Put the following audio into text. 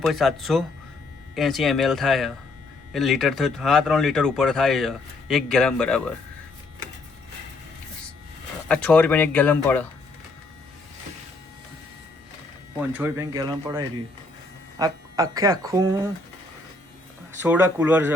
પછી 780 ml થાય, એ litre થયું. 3.5 લીટર ઉપર થાય છે એક ગેલન બરાબર. આ 6 રૂપિયાની એક ગેલન પડે, 500 રૂપિયાની ગેલન પડે. એ રહ્યું. આ આખે આખું સોડા કુલર છે.